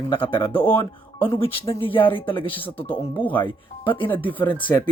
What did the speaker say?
Nakatira doon, on which nangyayari talaga siya sa totoong buhay but in a different setting.